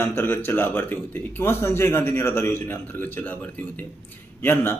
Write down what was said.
अंतर्गतचे लाभार्थी होते किंवा संजय गांधी निराधार योजनेअंतर्गतचे लाभार्थी होते, यांना.